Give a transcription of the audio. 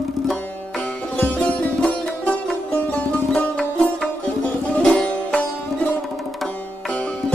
(no speech)